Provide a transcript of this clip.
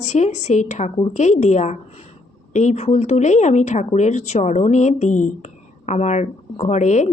সেই ঠাকুরকেই দেয়া। এই ফুল তুলেই আমি ঠাকুরের চরণে দিই। আমার ঘরে।